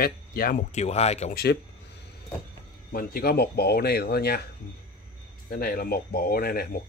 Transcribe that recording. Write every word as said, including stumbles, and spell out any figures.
Giá một triệu hai cộng ship. Mình chỉ có một bộ này thôi nha. Cái này là một bộ này nè, một.